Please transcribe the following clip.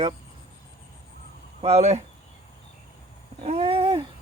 ครับ มาเอาเลย